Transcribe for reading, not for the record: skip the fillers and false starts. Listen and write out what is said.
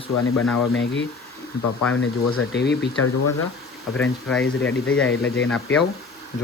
સુવાની બનાવવા મેગી. પપ્પા એમને જુઓ છે ટીવી, પિક્ચર જુઓ છે. French fries ready થઈ જાય એટલે જઈને આપી આવું.